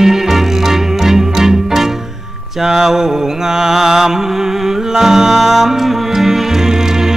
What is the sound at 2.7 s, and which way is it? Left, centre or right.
Mantra, centre.